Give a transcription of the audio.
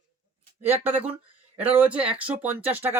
এই একটা দেখুন, এটা রয়েছে 150 টাকা।